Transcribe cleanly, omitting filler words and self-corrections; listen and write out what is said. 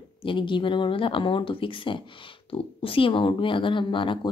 यानी given amount मतलब amount तो फिक्स है, तो उसी अमाउंट में अगर हमारा।